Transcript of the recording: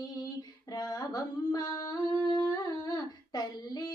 రావమ్మా తల్లి.